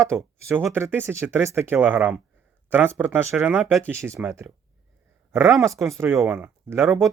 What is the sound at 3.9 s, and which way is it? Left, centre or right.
Speech, right.